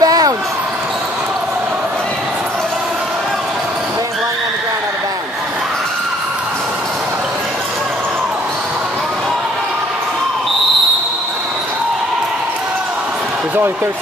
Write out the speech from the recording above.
Bounds. Man lying on the ground out of bounds. There's only 13.